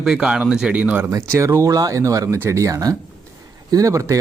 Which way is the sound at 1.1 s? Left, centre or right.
Right.